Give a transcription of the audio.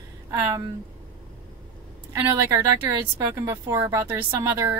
I know like our doctor had spoken before about there's some other